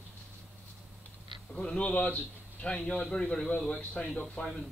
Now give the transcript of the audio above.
I've got to know the lads at Tyne Yard very, very well, the ex-Tyne Dock firemen.